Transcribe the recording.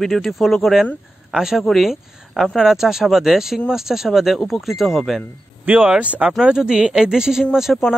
ভিডিওটি ফলো করেন, আশা করি আপনারা চাষাবাদে, শিং মাছ চাষাবাদে উপকৃত হবেন। ভিউয়ার্স, আপনারা যদি এই দেশি শিং মাছের পোনা